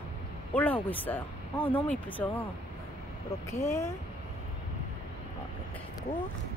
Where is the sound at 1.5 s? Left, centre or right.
Left.